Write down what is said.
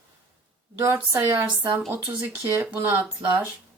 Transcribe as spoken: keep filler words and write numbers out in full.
dört sayarsam otuz iki buna atlar.